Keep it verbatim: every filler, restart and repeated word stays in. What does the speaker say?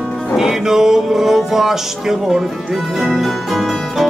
E não me roubaste a morte.